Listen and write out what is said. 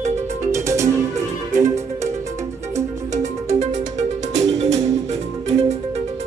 (no speech)